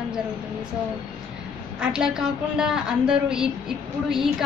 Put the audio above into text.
జరుగుతుంది. సో అట్లా కాకుండా అందరూ ఇప్పుడు ఈ